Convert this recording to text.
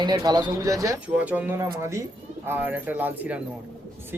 লাইনের কালা সবুজ আছে, চুয়া চন্দনা মাদি আর একটা লাল শিরা নর।